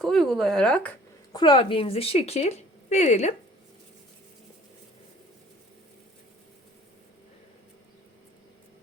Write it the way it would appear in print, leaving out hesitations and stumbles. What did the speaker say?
Uygulayarak kurabiyemize şekil verelim.